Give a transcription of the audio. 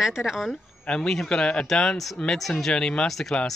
Ne, teda on. And we have got a dance medicine journey masterclass.